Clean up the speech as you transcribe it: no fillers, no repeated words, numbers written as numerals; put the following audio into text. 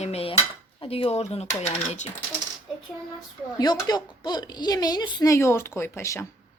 Yemeğe. Hadi yoğurdunu koy anneciğim. Yok yok, bu yemeğin üstüne yoğurt koy paşam.